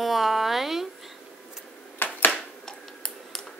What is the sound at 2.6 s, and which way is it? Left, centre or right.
Tick-tock, centre.